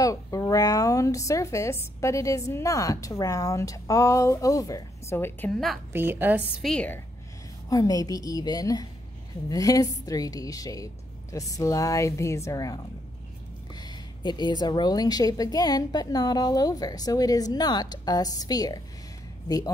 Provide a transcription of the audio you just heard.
A round surface, but it is not round all over, so it cannot be a sphere. Or maybe even this 3D shape. Just slide these around. It is a rolling shape again, but not all over, so it is not a sphere. The